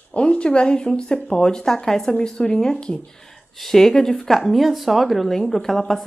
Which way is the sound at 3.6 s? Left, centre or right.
Centre.